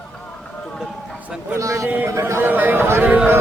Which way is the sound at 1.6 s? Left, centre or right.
Right.